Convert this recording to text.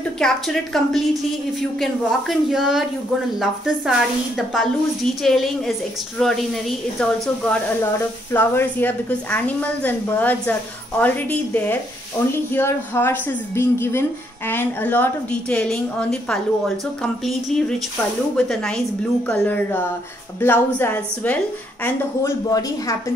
To capture it completely, if you can walk in here, you're going to love the saree. The pallu's detailing is extraordinary. It's also got a lot of flowers here because animals and birds are already there. Only here horse is being given, and a lot of detailing on the pallu also. Completely rich pallu with a nice blue color blouse as well, and the whole body happens.